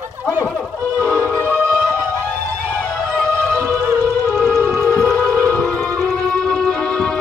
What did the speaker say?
Hello.